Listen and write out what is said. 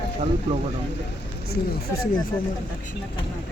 ಸ್ವಲ್ಪ logo. Dakshina Karnataka.